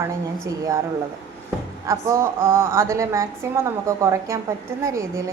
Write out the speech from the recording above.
ഞാൻ ചെയ്യാറുള്ളത്. അപ്പോൾ അതിൽ മാക്സിമം നമുക്ക് കുറയ്ക്കാൻ പറ്റുന്ന രീതിയിൽ.